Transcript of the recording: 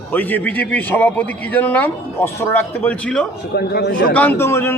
ওই যে বিজেপির সভাপতি কি যেন নাম, অস্ত্র রাখতে বলছিল, সুকান্ত মজুমদার।